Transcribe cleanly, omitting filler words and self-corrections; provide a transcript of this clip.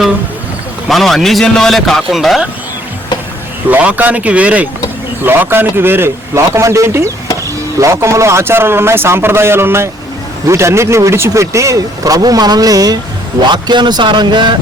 మనం అన్ని జనుల వలె కాకుండా లోకానికి వేరే, లోకానికి వేరే. లోకం అంటే ఏంటి? లోకంలో ఆచారాలు ఉన్నాయి, సాంప్రదాయాలు ఉన్నాయి. వీటన్నిటిని విడిచిపెట్టి ప్రభు మనల్ని వాక్యానుసారంగా.